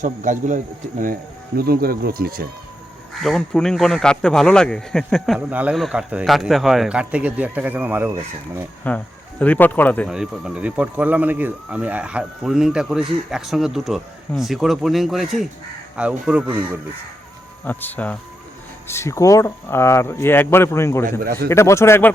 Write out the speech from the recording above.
সব গাছগুলো মানে নতুন করে গ্রোথ নিচ্ছে। যখন প্রুনিং করেন কাটতে ভালো লাগে? ভালো না লাগলেও কাটতে হয়। কাটতে হয়। কাটতে গিয়ে দু একটা গাছ আমার মারাও গেছে, মানে হ্যাঁ, রিপোর্ট করাতে। মানে রিপোর্ট করলাম, মানে কি আমি প্রুনিংটা করেছি একসঙ্গে দুটো, শিকড়ও প্রুনিং করেছি আর উপরেও প্রুনিং করে দিয়েছি। আচ্ছা, শিকড় আর ইয়ে একবারে প্রুনিং করেছেন। একবারে, আসলে এটা বছরে একবার।